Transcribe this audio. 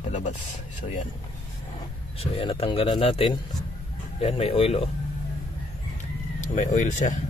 Palabas. So yan. So yan, natanggalan natin. Yan, may oil oh. May oil siya.